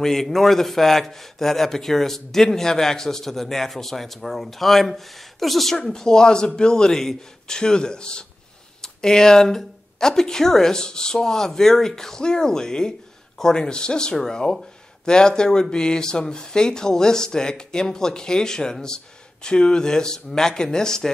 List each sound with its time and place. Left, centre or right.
0.0 s a man's voice: centre